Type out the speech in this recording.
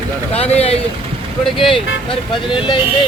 కానీ ఇప్పటికీ మరి 10 నెలలు అయింది.